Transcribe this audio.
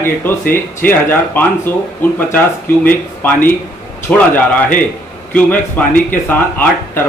गेटों से 6,549 क्यूमेक्स पानी छोड़ा जा रहा है। क्यूमेक्स पानी के साथ 8